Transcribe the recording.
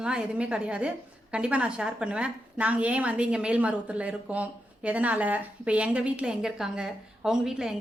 எதுவுமே கிடையாது. கண்டிப்பாக நான் ஷேர் பண்ணுவேன். நாங்கள் ஏன் வந்து இங்கே மேல்மருவத்தூரில் இருக்கோம், எதனால், இப்போ எங்கள் வீட்டில் எங்கே இருக்காங்க, அவங்க வீட்டில் எங்கே.